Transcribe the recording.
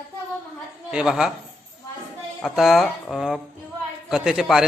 हे पहा, आता कथेचे पारायण.